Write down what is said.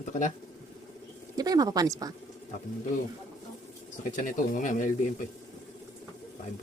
Ito pala. Di ba yung mapapanis pa? Tapon mo to. Sakit siya nito. Mamaya may LBM pa eh. Pain.